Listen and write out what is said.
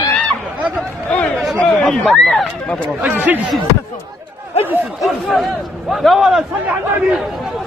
اجلس اجلس اجلس اجلس يا ولد، صلي على النبي.